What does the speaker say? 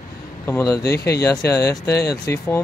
Como les dije, ya sea este, el Seafoam.